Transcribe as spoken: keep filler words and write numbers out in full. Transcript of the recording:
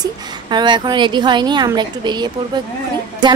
আর ও এখনো রেডি হয়নি, আমরা একটু বেরিয়ে পড়বো এক্ষুনি।